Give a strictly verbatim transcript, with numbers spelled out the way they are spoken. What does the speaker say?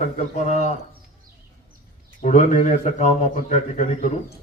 संकल्पना पुढे नेण्याचं काम आपण त्या ठिकाणी करू.